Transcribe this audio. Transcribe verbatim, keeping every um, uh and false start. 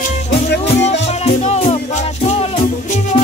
Con seguridad Saludos para que lo cubrirá todos, para todos los sufridos.